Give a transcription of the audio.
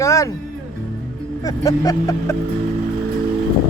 กิน